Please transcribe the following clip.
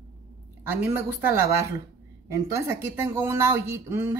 A mí me gusta lavarlo. Entonces aquí tengo una ollita, un